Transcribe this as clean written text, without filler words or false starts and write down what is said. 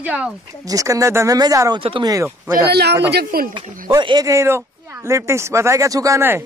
जाओ। जिसके अंदर दम है, मैं जा रहा हूँ, तो तुम यहीं रहो। मैं चलो लाओ मुझे फोन पकड़ो। ओ एक यहीं रहो। लिपटिस पता है क्या छुकाना है?